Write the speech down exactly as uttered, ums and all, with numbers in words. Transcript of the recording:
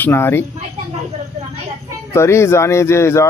हरी. तरी जाणे जे जा.